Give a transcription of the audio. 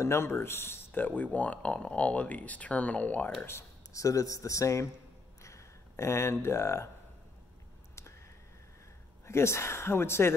The numbers that we want on all of these terminal wires, so that's the same. And I guess I would say